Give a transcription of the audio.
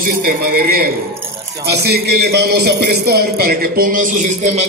Sistema de riego. Así que le vamos a prestar para que pongan su sistema.